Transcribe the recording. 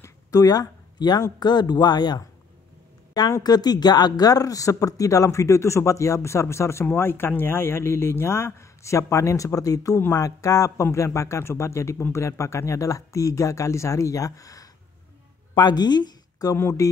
Itu ya yang kedua ya. Yang ketiga, agar seperti dalam video itu sobat ya, besar-besar semua ikannya ya, lelenya siap panen seperti itu, maka pemberian pakan sobat. Jadi pemberian pakannya adalah 3 kali sehari ya. Pagi, kemudian